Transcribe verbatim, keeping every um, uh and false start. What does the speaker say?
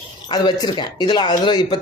அது வச்சுருக்கேன். இதில் அதில் இப்போ.